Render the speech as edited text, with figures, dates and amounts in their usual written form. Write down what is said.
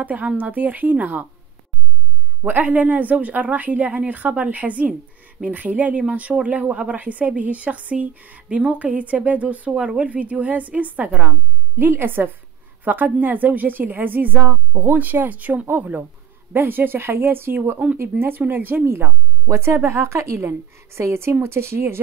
النظير حينها. وأعلن زوج الراحلة عن الخبر الحزين من خلال منشور له عبر حسابه الشخصي بموقع تبادل الصور والفيديوهات إنستغرام: للأسف فقدنا زوجتي العزيزة غولشاه تشوم أوغلو، بهجة حياتي وأم ابنتنا الجميلة. وتابع قائلا: سيتم تشييع.